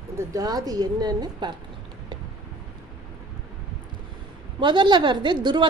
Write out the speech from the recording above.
இந்த ஜாதி என்னன்னு பார்க்கலாம். முதல்ல வருது துருவ.